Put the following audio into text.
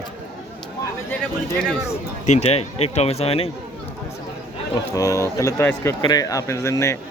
তিনটাই একটা বেচা হয়নি? ওহো, তাহলে তো আজকে করে আপনার জন্য।